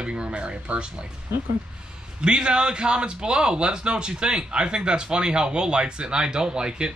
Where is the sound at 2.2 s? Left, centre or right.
Right.